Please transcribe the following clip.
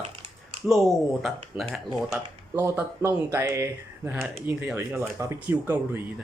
โลตัสนะฮะโลตัสโลตัสน่องไก่นะฮะยิ่งเขย่ายิ่งอร่อยบาร์บีคิวเกาหลีนะ